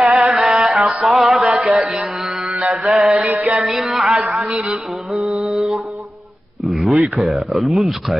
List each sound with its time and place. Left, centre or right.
0.0 s music: centre
0.4 s mantra: centre
1.0 s music: centre
2.5 s mantra: right
2.8 s speech: centre
3.1 s music: right
3.5 s speech: centre
5.5 s mantra: centre
6.6 s a sound: centre
7.2 s speech: centre